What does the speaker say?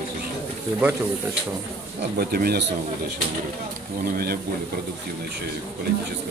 Ты батю вытащил? А батя меня сам вытащил, говорит. Он у меня более продуктивный человек в политическом.